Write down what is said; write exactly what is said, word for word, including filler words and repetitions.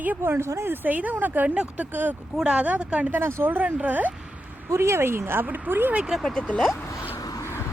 செய்ய போகிறேன்னு சொன்னால் இது செய்தால் உனக்கு என்ன கூடாது, அதுக்காண்டி தான் நான் சொல்கிறேன்றதை புரிய வையுங்க. அப்படி புரிய வைக்கிற பட்சத்தில்.